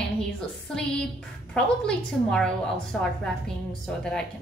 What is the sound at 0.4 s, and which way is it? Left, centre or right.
A woman's voice, centre.